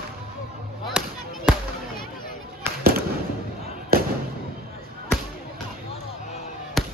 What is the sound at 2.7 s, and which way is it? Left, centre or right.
Fireworks, centre.